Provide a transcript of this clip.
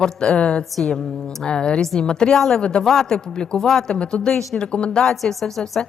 ці різні матеріали видавати, публікувати, методичні рекомендації, все, все, все.